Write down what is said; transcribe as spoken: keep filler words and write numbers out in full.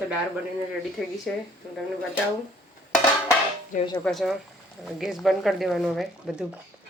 તો દાળ બનીને રેડી થઈ ગઈ છે, હું તમને બતાવું. જોઈ શકો છો. ગેસ બંધ કરી દેવાનો હવે બધું.